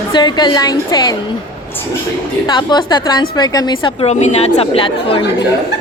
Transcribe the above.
Circle Line 10. Tapos, ta-transfer kami sa Promenade sa platform B.